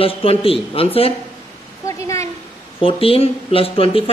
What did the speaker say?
Plus 20. Answer? 49. 14 plus 25.